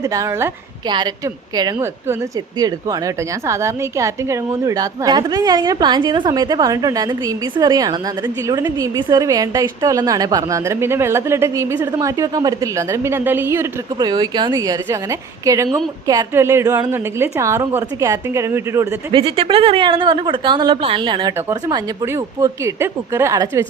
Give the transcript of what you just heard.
ഇടാനുള്ള ക്യാരറ്റും കിഴങ്ങും ഒക്കെ ഒന്ന് ചെത്തി എടുക്കുവാണ് കേട്ടോ. ഞാൻ സാധാരണ ഈ ക്യാരറ്റും കിഴങ്ങും ഒന്നും ഇടാത്തതാണ്. രാത്രി ഞാനിങ്ങനെ പ്ലാൻ ചെയ്യുന്ന സമയത്തെ പറഞ്ഞിട്ടുണ്ടായിരുന്നു ഗ്രീൻ പീസ് കറിയാണെന്ന്. അന്നേരം ജില്ലൂടിന് ഗ്രീൻ പീസ് കറി വേണ്ട, ഇഷ്ടമല്ലെന്നാണ് പറഞ്ഞത്. അന്നേരം പിന്നെ വെള്ളത്തിലിട്ട് ഗ്രീൻ പീസ് എടുത്ത് മാറ്റി വെക്കാൻ പറ്റത്തില്ലല്ലോ. അന്നേരം പിന്നെ എന്തായാലും ഈ ഒരു ട്രിക്ക് പ്രയോഗിക്കാമെന്ന് വിചാരിച്ചു. അങ്ങനെ കിഴങ്ങും ക്യാരറ്റും എല്ലാം ഇടുവാണെന്നുണ്ടെങ്കിൽ ചാറും കുറച്ച് ക്യാരറ്റും കിഴങ്ങും ഇട്ടിട്ട് കൊടുത്തിട്ട് വെജിറ്റബിൾ കറിയാണെന്ന് പറഞ്ഞ് കൊടുക്കാമെന്നുള്ള പ്ലാനിലാണ് കേട്ടോ. കുറച്ച് മഞ്ഞപ്പൊടിയും ഉപ്പും ഒക്കെ ഇട്ട് കുക്കർ അടച്ചു വെച്ച്.